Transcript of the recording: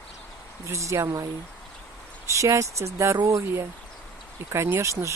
Друзья мои, счастья, здоровья и, конечно же,